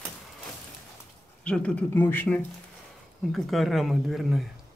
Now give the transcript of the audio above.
Зато тут мощная. Вон какая рама дверная.